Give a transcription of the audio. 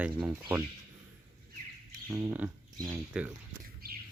มงคล ใหญ่เติบ.